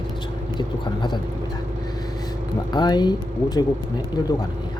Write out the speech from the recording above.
되죠. 이게 또 가능하다는 겁니다. 그러면 i 5제곱분의 1도 가능해요.